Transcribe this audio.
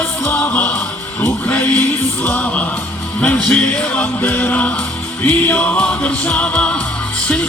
Слава, Україні слава, най жиє Бандера і його держава.